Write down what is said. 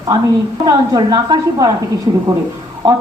আমি অঞ্চল নাকাশিপাড়া থেকে শুরু করে।